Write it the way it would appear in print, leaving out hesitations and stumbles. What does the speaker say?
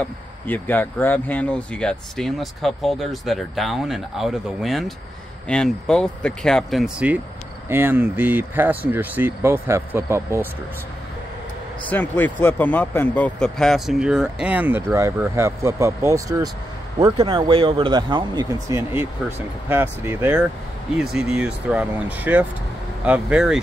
You've got grab handles, you got stainless cup holders that are down and out of the wind, and both the captain seat and the passenger seat both have flip-up bolsters. Simply flip them up and both the passenger and the driver have flip-up bolsters. Working our way over to the helm, you can see an 8-person capacity there. Easy to use throttle and shift. A very